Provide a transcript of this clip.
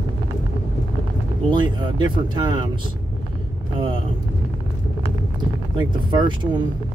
Different times. I think the first one